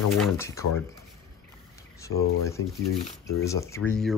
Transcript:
And a warranty card. So I think there is a 3-year